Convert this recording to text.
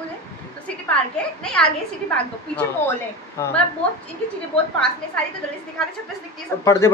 तो city park है, नहीं आगे सिटी पार्क तो पीछे मॉल है। मतलब बहुत इनकी चीजें बहुत पास में सारी, तो जल्दी से दिखा दे, छत पे से दिखती है सब। पर्दे।